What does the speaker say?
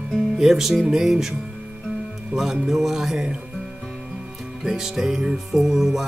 You ever seen an angel? Well, I know I have. They stay here for a while.